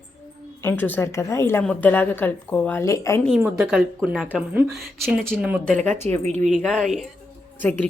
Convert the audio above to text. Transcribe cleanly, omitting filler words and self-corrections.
And చూసారు కదా, ఇలా ముద్దలాగా కలుపుకోవాలి. అండ్ ఈ ముద్ద కలుపుకున్నాక మనం చిన్న చిన్న ముద్దలుగా విడివిడిగా.